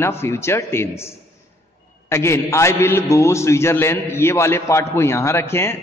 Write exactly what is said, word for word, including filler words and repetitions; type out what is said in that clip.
A future tense. Again, I will go Switzerland, ये वाले part को यहां रखें।